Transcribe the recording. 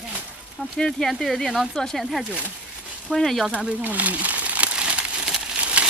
俺平时天天对着电脑坐时间太久了，浑身腰酸背痛的。